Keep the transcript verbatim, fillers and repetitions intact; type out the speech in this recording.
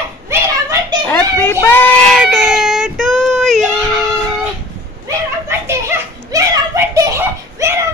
मेरा birthday. Happy birthday to you. मेरा birthday है, मेरा बर्थडे है, मेरा।